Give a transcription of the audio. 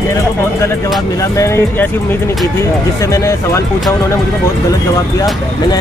मेरे को बहुत गलत जवाब मिला, मैंने ऐसी उम्मीद नहीं की थी। जिससे मैंने सवाल पूछा उन्होंने मुझको बहुत गलत जवाब दिया। मैंने।